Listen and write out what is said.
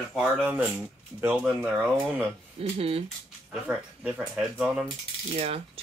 Apart them and building their own. Different heads on them. Yeah.